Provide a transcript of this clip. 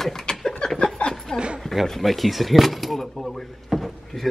I got to put my keys in here. Hold up, hold up, wait, wait. Do you see